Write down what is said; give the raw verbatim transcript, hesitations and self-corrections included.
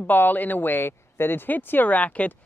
Ball in a way that it hits your racket.